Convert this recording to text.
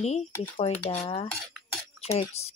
Before the church.